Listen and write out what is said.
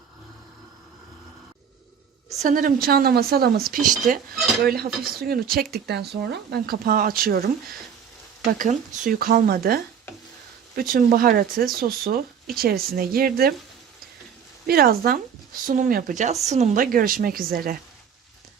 Sanırım çağna masalamız pişti. Böyle hafif suyunu çektikten sonra ben kapağı açıyorum. Bakın suyu kalmadı. Bütün baharatı, sosu içerisine girdi. Birazdan sunum yapacağız. Sunumda görüşmek üzere.